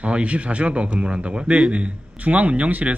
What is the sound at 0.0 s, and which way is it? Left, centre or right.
A man's voice, right.